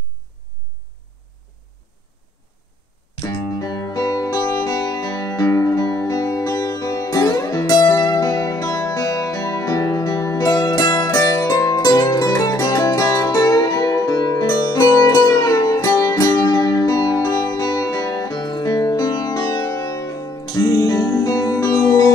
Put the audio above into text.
昨日。